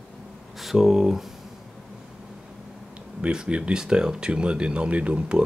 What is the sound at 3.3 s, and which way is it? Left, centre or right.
Speech, centre.